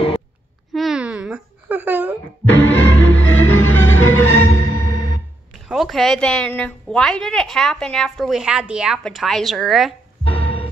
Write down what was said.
Okay, then why did it happen after we had the appetizer?